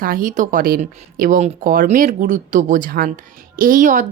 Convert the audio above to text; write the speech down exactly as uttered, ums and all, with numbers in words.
উৎসাহিত করেন এবং কর্মের গুরুত্ব বোঝান। এই।